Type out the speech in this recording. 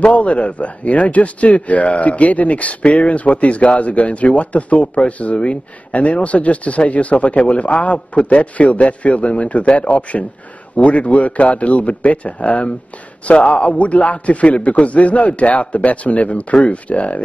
Bowl that over, you know, just to get and experience what these guys are going through, what the thought process are in, and then also just to say to yourself, okay, well, if I put that field, and went with that option, would it work out a little bit better? So I would like to feel it, because there's no doubt the batsmen have improved.